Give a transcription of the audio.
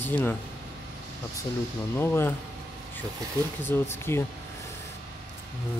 Резина абсолютно новая, еще пупырки заводские.